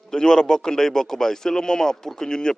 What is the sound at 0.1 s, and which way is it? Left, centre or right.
A man's voice, centre.